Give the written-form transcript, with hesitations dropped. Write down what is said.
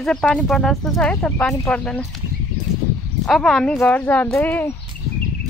चाहिँ पानी पर्ला जस्तो छ है, तर पानी पर्दैन। अब हामी घर जाँदै।